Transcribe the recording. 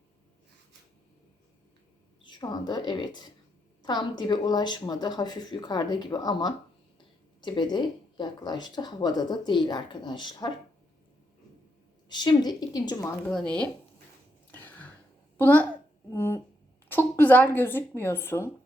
Şu anda evet tam dibe ulaşmadı. Hafif yukarıda gibi ama dibe de yaklaştı. Havada da değil arkadaşlar. Şimdi ikinci manganeyi. Buna çok güzel gözükmüyorsun.